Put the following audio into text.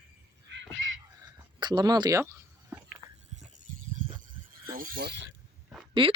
Kalama alıyor. Balık var. Büyük.